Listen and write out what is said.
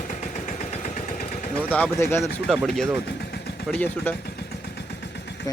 જો તો આ બધા ગાંદર છૂટા પડી ગયા, તો તમે પડી ગયા છૂટા.